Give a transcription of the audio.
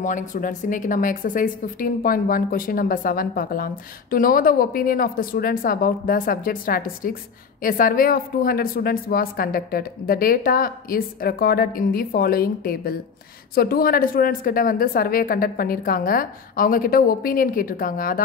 Morning students, இன்றைக்கி நம்ம exercise 15.1 question number 7 பார்க்கலாம். To know the opinion of the students about the subject statistics, a survey of 200 students was conducted. The data is recorded in the following table. So 200 students கிட்ட வந்து survey conduct பண்ணியிருக்காங்க. அவங்க கிட்ட opinion கேட்டிருக்காங்க.